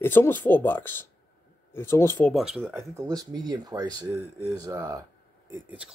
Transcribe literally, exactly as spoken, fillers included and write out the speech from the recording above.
It's almost four bucks. It's almost four bucks, but I think the list median price is, is uh, it, it's.